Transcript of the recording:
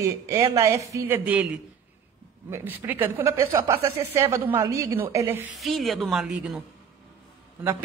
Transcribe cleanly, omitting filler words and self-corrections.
Ela é filha dele. Explicando, quando a pessoa passa a ser serva do maligno, ela é filha do maligno. Quando a